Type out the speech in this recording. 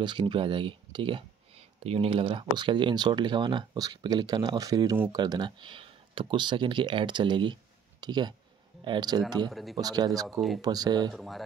Screen पे आ जाएगी, ठीक है। तो यूनिक लग रहा है। उसके बाद जो इनशॉट लिखा हुआ ना, उसके पे क्लिक करना और फिर रिमूव कर देना। तो कुछ सेकंड की ऐड चलेगी, ठीक है, ऐड चलती है। उसके बाद इसको ऊपर से।